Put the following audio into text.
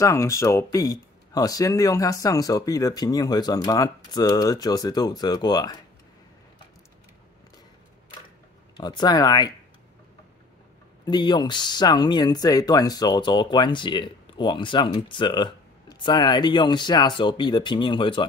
上手臂，好，先利用它上手臂的平面回转，把它折90度折过来，好，再来利用上面这一段手肘关节往上折，再来利用下手臂的平面回转。